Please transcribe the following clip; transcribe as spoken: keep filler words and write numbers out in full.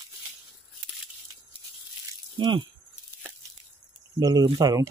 อืม อย่าลืมใส่รองเท้า